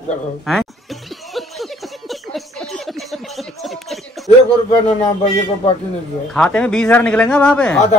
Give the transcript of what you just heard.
हैं? एक रुपया ना बजे को बाकी नहीं है। खाते में 20,000 निकलेंगे वहाँ पे। आधा।